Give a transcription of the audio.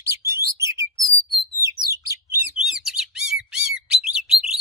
(no speech)